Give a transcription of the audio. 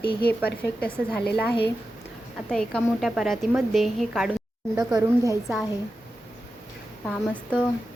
हे परफेक्ट असं झालेलं आहे. आता एका मोठ्या परातीमध्ये हे काढून थंड करून घ्यायचं आहे. पहा, मस्त.